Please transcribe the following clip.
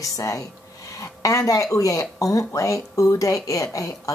Say, and a uye onwe ude it a.